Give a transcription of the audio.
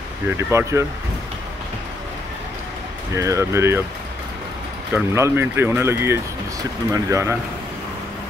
ये डिपार्चर, ये मेरी अब टर्मिनल में एंट्री होने लगी है जिस शिप में मैंने जाना है।